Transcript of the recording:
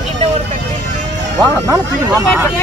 வா, மேலே தூக்கி வாமா.